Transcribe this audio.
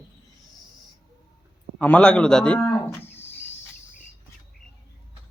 આમાં લાગેલું દાદી.